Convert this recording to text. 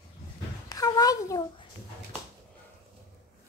How are you?